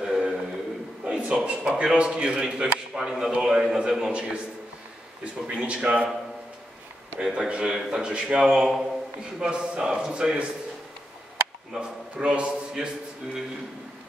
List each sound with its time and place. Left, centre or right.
0.0 s a sound: centre
1.0 s a man's voice: right
4.1 s speech: right
7.2 s a man's voice: centre
11.7 s speech: centre